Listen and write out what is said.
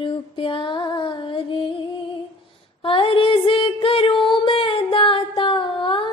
प्यारे, अर्ज करूं मैं दाता।